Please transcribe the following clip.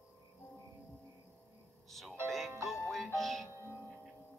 So make a wish.